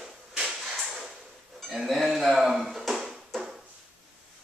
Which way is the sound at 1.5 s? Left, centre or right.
Centre.